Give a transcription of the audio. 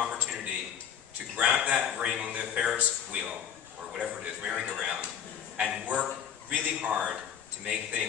Opportunity to grab that ring on the Ferris wheel, or whatever it is, merry-go-round, and work really hard to make things.